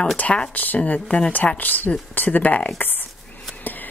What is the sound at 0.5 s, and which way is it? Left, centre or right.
Speech, left.